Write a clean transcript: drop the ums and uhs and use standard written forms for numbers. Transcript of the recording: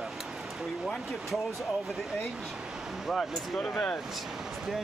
So you want your toes over the edge. Right, let's go to the edge.